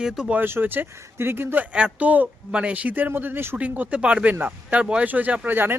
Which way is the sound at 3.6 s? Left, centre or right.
Right.